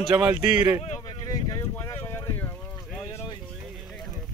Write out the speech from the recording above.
Llama al tigre. No me creen que hay un guanaco ahí arriba, weón. No, yo lo vi.